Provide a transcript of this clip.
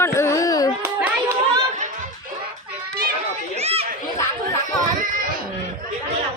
เออ